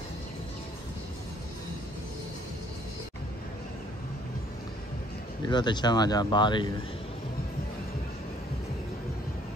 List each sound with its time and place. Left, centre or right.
5.5 s speech: centre